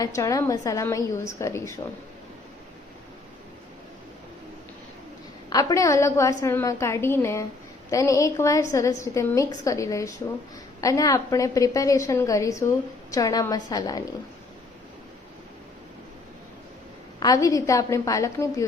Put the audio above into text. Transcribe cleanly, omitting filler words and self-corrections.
ચણા મસાલામાં યુઝ કરીશું. આપણે અલગ વાસણમાં કાઢીને તેને એકવાર સરસ રીતે મિક્સ કરી લઈશું અને આપણે પ્રિપેરેશન કરીશું ચણા મસાલાની. આવી રીતે આપણે પાલકની પ્યુરી.